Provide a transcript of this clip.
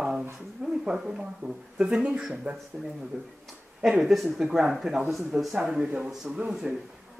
It's really quite remarkable. The Venetian, that's the name of it. Anyway, this is the Grand Canal. This is the Santa Maria della Salute.